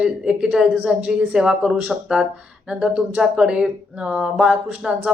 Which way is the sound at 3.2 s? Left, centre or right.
Centre.